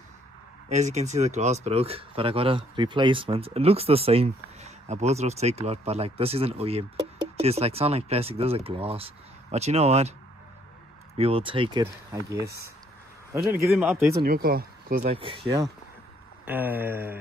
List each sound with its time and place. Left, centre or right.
0.7 s speech: right
11.1 s a man's voice: right; by 14.1 s centre
14.1 s speech: right; by 17.2 s centre